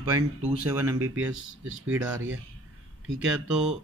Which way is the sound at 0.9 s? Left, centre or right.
Right.